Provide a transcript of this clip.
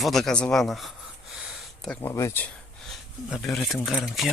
Woda gazowana. Tak ma być. Nabiorę tym garnkiem.